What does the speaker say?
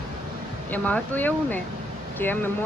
એમાં હતું એવું ને કે અમે.